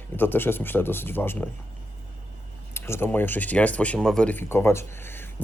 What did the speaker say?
I to też jest, myślę, dosyć ważne, że to moje chrześcijaństwo się ma weryfikować.